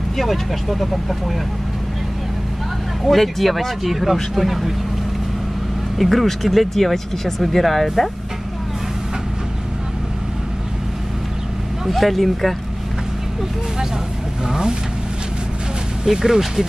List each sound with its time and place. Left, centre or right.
0.2 s speech: centre
3.1 s speech: centre
5.9 s speech: centre
11.8 s speech: centre
14.5 s speech: right
16.1 s speech: centre